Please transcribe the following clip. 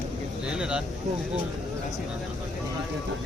లేలే.